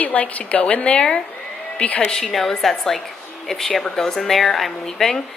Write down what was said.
Like to go in there because she knows that's like, if she ever goes in there, I'm leaving.